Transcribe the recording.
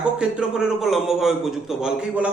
একক ক্ষেত্রফলের উপর লম্বভাবে প্রযুক্ত বলকেই বলা।